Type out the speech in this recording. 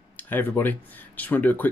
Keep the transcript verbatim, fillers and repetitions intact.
Hey everybody, just want to do a quick